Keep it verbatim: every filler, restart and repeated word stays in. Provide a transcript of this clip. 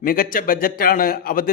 മികച്ച ബജറ്റാണ്.